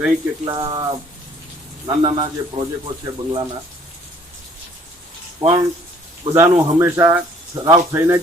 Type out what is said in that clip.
કંઈ કેટલા નાના નાના જે પ્રોજેક્ટો છે બંગલાના, પણ બધાનું હંમેશા ઠરાવ થઈને.